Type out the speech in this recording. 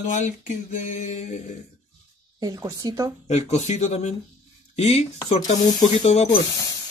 Manual que de El cosito. El cosito también. Y soltamos un poquito de vapor.